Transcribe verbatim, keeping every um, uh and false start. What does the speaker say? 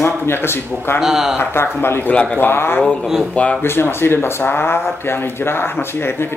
Punya kesibukan, Ah. harta kembali ke Pulang ke kampung, ke Kupang. Biasanya masih Denpasar, yang hijrah masih akhirnya.